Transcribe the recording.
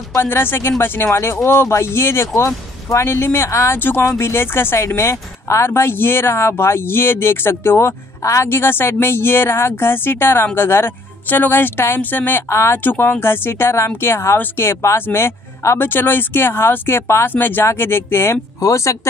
15 second बचने वाले। ओ भाई ये देखो फाइनली मैं आ चुका हूँ विलेज का साइड में। और भाई ये रहा भाई, ये देख सकते हो आगे का साइड में ये रहा घसीटा राम का घर। चलो गाइस टाइम से मैं आ चुका हूँ घसीटा राम के हाउस के पास में। अब चलो इसके हाउस के पास में जाके देखते हैं, हो सकता।